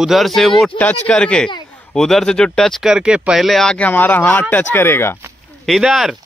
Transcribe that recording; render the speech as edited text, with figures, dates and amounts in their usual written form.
उधर से वो टच करके, उधर से जो टच करके पहले आके हमारा हाथ टच करेगा इधर।